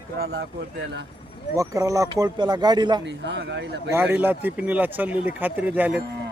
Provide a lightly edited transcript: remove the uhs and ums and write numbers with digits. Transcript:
अकराला कोळप्याला. वक्राला, कोळप्याला, गाडीला. हा, गाडीला. गाडीला, तिपणीला चाललेली खात्री द्यायलेत.